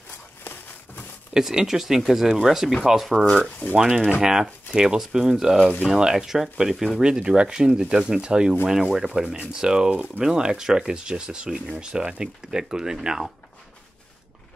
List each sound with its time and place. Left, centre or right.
0.4 s a sound: left
1.3 s speech: centre
3.4 s speech: left
3.7 s speech: centre
7.0 s speech: centre
10.2 s speech: centre